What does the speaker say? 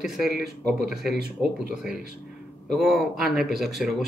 Ό,τι θέλεις, όποτε θέλεις, όπου το θέλεις. Εγώ αν έπαιζα, ξέρω εγώ,